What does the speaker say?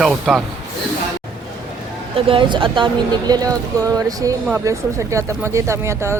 अवतार. तर गाईज, आता आम्ही निघलेलो आहोत गोवर्सी महाबळेश्वरसाठी. आता मध्येच आम्ही आता.